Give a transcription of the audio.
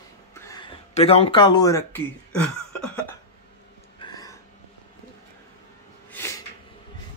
Pegar um calor aqui.